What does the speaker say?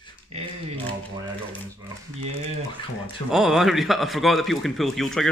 Hey. Oh boy, I got one as well. Yeah. Oh, come on, two Oh, I forgot that people can pull heal triggers.